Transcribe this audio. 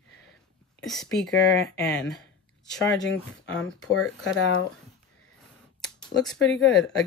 Speaker and charging port cut out. Looks pretty good.